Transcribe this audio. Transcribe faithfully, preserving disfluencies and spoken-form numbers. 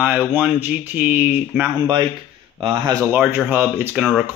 My one G T mountain bike uh, has a larger hub. It's gonna require